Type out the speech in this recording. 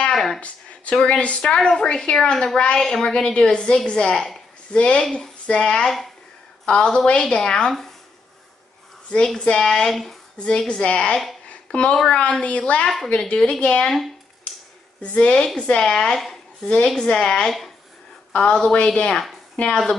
Patterns. So we're going to start over here on the right and we're going to do a zigzag. Zigzag all the way down. Zigzag, zigzag. Come over on the left, we're going to do it again. Zigzag, zigzag, all the way down. Now the